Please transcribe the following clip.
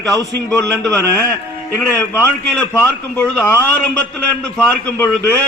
Housing போர்டுல இருந்து வரேன். எங்களுடைய வாழ்க்கையில பார்க்கும் பொழுது, ஆரம்பத்தில இருந்து பார்க்கும் பொழுது.